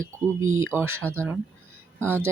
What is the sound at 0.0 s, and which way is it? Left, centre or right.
Speech, centre.